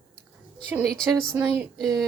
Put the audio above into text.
Şimdi içerisine